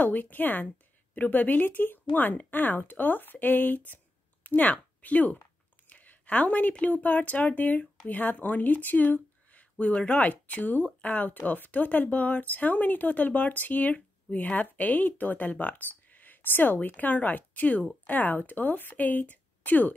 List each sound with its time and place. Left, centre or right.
0.0 s speech: left
5.9 s a sound: left
6.9 s speech: left
16.9 s speech: left